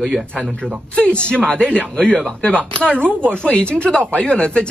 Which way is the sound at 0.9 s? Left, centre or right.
Left.